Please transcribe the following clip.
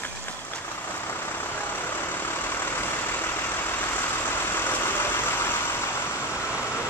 (no speech)